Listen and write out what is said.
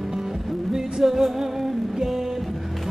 Return again.